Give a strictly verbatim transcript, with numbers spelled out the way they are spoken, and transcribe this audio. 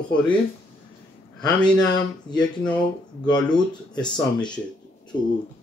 بخوریم، همینم یک نوع گالوت حساب می‌شه تو.